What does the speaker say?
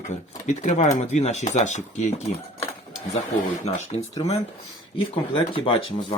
Відкриваємо дві наші защіпки, які заховують наш інструмент. І в комплекті бачимо з вами.